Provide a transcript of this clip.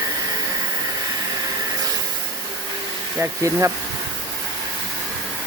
แยกชิ้นครับ